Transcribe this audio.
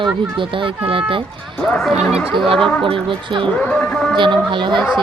অভিজ্ঞতা এই খেলাটায়। তো আবার পরের বছর যেন ভালো হয়।